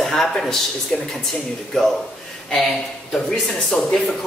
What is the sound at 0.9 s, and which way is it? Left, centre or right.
Speech, left.